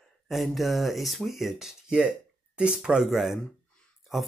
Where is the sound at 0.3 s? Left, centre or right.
Centre.